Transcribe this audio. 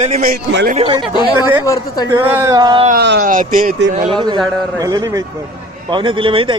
नाही माहित, मला नाही माहित कोणतं ते. वरचं चढली. हा, ते मला नाही माहित. झाडावर. मला नाही माहित पण. पाहुणे, तुला माहित आहे?